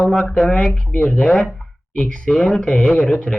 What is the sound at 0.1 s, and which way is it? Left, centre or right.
Speech, centre.